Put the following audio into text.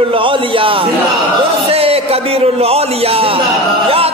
औलिया, उर्से कबीरुल औलिया। या।